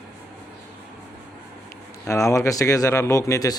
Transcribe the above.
আর আমার কাছ থেকে যারা লোক নিতে।